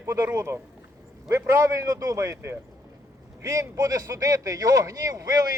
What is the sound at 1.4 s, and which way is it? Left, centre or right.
Speech, right.